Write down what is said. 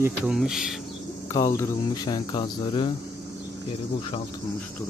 Yıkılmış, kaldırılmış enkazları geri boşaltılmış durum.